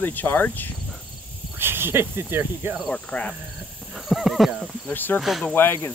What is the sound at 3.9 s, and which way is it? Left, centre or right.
Horse, centre.